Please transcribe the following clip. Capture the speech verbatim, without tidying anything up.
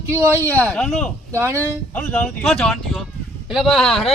થયું હોય યાર. જાનું. જાણે. હાલું જાણું. તો જવાનું થયું? એટલે બા હારે.